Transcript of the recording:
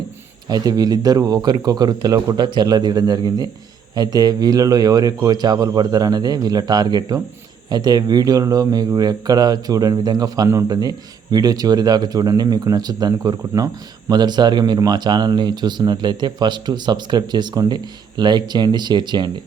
అయితే వీళ్ళిద్దరూ ఒకరికొకరు తెలియకుండా చెర్ల తీయడం జరిగింది. అయితే వీళ్ళలో ఎవరు ఎక్కువ చేపలు పడతారు అనేది వీళ్ళ టార్గెట్. అయితే వీడియోలో మీకు ఎక్కడ చూడని విధంగా ఫన్ ఉంటుంది. వీడియో చివరి దాకా చూడండి, మీకు నచ్చుతుందని కోరుకుంటున్నాం. మొదటిసారిగా మీరు మా ఛానల్ని చూస్తున్నట్లయితే ఫస్ట్ సబ్స్క్రైబ్ చేసుకోండి, లైక్ చేయండి, షేర్ చేయండి.